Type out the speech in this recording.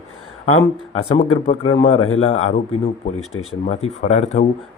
આમ આ સમગ્ર પ્રકરણમાં રહેલા આરોપીનું પોલીસ સ્ટેશનમાંથી ફરાર થવું.